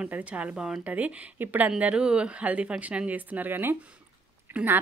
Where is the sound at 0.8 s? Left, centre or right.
Right.